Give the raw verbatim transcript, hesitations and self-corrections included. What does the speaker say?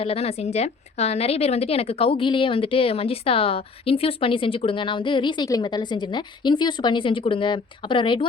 தான் நான் செஞ்சேன். நிறைய பேர் வந்துட்டு எனக்கு கவு கீலேயே வந்துட்டு மஞ்சிஸ்தா இன்ஃப்யூஸ் பண்ணி செஞ்சு கொடுங்க, நான் வந்து ரீசைக்ளிங் மெத்தடில் செஞ்சிருந்தேன், இன்ஃப்யூஸ் பண்ணி செஞ்சு கொடுங்க, அப்புறம் ரெட்.